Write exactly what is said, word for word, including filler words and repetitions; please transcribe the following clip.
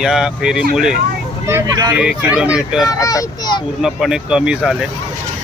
या फेरीमुळे ते किलोमीटर आता पूर्णपणे कमी झाले.